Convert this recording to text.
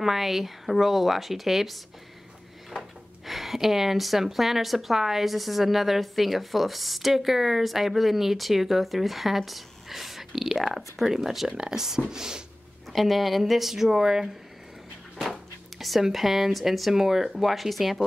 My roll washi tapes and some planner supplies. This is another thing full of stickers. I really need to go through that. Yeah, it's pretty much a mess. And then in this drawer, some pens and some more washi samples.